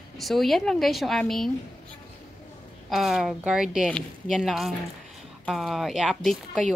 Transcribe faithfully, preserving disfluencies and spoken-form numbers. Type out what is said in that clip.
So, yan lang guys yung aming uh, garden. Yan lang ang uh, i-update ko kayo.